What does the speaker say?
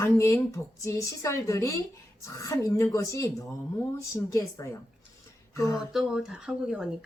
장애인 복지 시설들이 참 있는 것이 너무 신기했어요. 또 한국에 오니까.